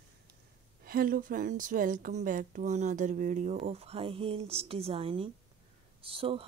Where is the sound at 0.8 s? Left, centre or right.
Right.